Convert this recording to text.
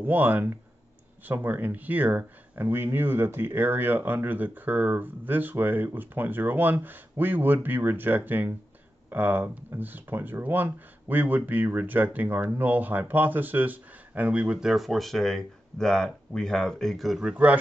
Somewhere in here, and we knew that the area under the curve this way was 0.01, we would be rejecting, and this is 0.01, we would be rejecting our null hypothesis, and we would therefore say that we have a good regression.